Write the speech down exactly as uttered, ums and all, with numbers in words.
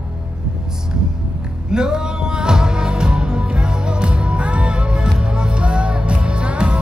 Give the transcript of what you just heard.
No, I'm not gonna cower. I'm not gonna back down.